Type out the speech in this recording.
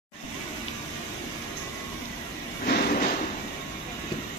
(no speech)